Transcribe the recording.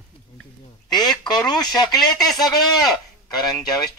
ते करू शकले ते सगळं, कारण ज्यावेळेस.